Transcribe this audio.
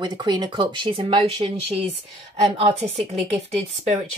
With the Queen of Cups, she's emotion, she's artistically gifted, spiritual.